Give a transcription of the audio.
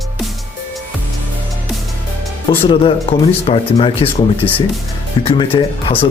O sırada Komünist Parti Merkez Komitesi hükümete hasat